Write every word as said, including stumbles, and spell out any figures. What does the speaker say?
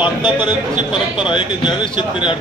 आतापर्यंतची परंपरा आहे की ज्यावेळेस शेतकरी.